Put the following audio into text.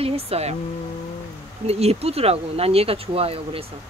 했어요. 근데 예쁘더라고. 난 얘가 좋아요. 그래서.